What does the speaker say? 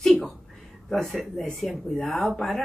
Sigo. Entonces le decían, cuidado para.